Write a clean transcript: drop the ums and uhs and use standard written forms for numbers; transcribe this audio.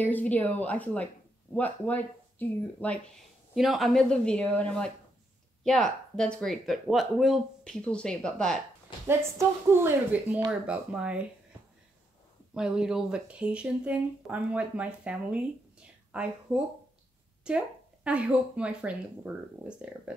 There's video, I feel like, what do you like, you know, I made the video and I'm like, yeah, that's great, but what will people say about that? Let's talk a little bit more about my little vacation thing. I'm with my family. I hope my friend was there, but.